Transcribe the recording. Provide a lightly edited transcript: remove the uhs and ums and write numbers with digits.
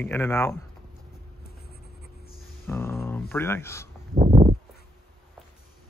In and out. Pretty nice.